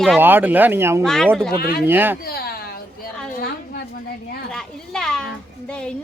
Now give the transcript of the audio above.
உங்கள் வார்டில் நீங்கள் அவங்களுக்கு ஓட்டு போட்டிருக்கீங்க. இல்ல, இந்த.